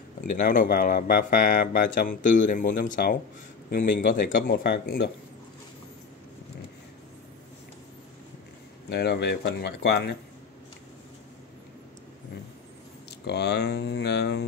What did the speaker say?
Điện áp đầu vào là 3 pha 340 đến 460, nhưng mình có thể cấp một pha cũng được. Đây là về phần ngoại quan nhé. Có.